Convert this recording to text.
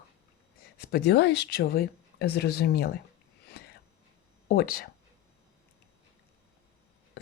Сподіваюсь, що ви зрозуміли. Отже,